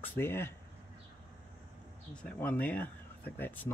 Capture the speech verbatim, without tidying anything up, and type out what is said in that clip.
There. Is that one there? I think that's